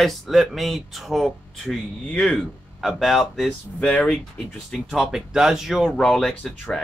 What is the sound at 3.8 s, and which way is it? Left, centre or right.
Speech, centre.